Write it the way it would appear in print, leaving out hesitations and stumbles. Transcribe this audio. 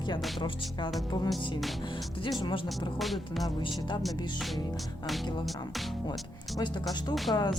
Я, да, трошечки, а так повноцінно. Тоді вже можна переходити на вищий етап, на більший кілограм. От. Ось така штука.